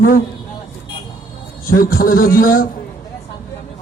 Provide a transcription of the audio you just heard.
Sheikh Khaleda Zia.